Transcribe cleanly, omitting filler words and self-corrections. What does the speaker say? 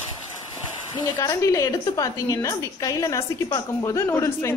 நீங்கள் கரண்டியில் எடுத்து பார்த்தீங்கன்னா அப்படி கையில் நசுக்கி பார்க்கும்போது நூடுல்ஸ்.